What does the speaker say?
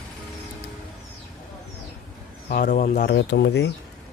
669.